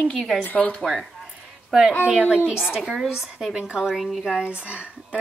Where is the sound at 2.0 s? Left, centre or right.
Right.